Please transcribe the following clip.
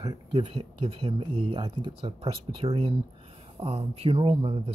Give him a, I think it's a Presbyterian funeral. None of this.